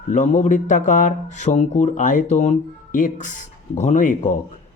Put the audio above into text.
লম্ববৃত্তাকার শঙ্কুর আয়তন এক্স ঘন একক।